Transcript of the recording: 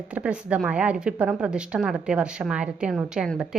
ചരിത്രപ്രസിദ്ധമായ അരുവിപ്പുറം പ്രതിഷ്ഠ നടത്തിയ വർഷം 1888.